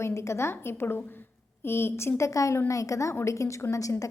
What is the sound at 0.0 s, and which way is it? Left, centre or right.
A woman's voice, left.